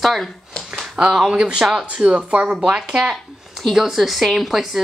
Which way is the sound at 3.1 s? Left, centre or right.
Centre.